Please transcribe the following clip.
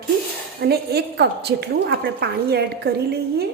અને 1 કપ જેટલું આપણે પાણી એડ કરી લઈએ.